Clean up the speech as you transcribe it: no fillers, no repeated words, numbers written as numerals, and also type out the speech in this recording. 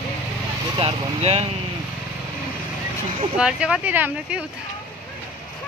चार भन्ज्याङ। घर चाहिँ कति राम्रो थियो उता।